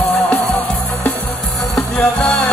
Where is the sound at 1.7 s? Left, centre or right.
Left.